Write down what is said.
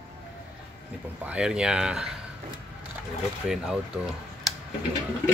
Ini pompa airnya, hidupin auto.